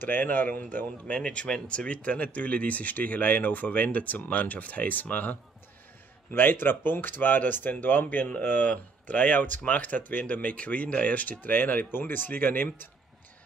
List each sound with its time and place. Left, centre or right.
0.0 s speech: left
1.0 s speech: left